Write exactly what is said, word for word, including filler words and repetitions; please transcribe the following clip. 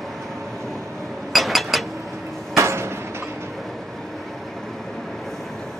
(no speech)